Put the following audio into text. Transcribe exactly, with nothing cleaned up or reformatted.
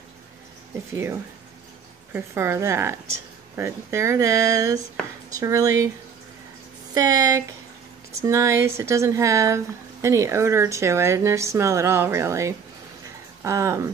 if you prefer that. But there it is. It's really thick. It's nice. It doesn't have any odor to it, no smell at all, really. Um,